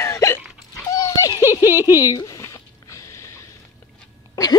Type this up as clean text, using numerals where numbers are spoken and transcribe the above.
Leaf!